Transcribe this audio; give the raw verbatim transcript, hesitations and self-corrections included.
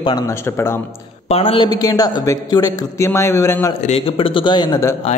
പണം നഷ്ടപ്പെടാം. പണം ലഭിക്കേണ്ട വ്യക്തിയുടെ കൃത്യമായ വിവരങ്ങൾ രേഖപ്പെടുത്തുക എന്നത്.